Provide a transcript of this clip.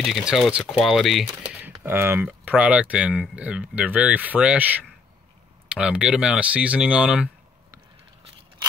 You can tell it's a quality product, and they're very fresh. Good amount of seasoning on them.